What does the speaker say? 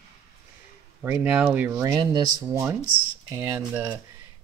Right now we ran this once and the